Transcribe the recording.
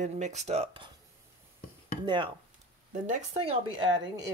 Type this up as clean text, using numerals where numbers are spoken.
Mixed up. Now, the next thing I'll be adding